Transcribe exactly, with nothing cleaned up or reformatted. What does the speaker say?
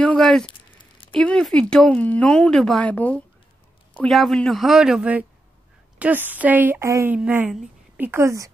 You know, guys, even if you don't know the Bible or you haven't heard of it, just say amen, because